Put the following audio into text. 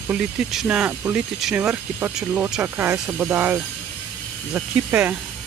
Politični vrh, ki pač odloča, kaj se bo dalo za kipe.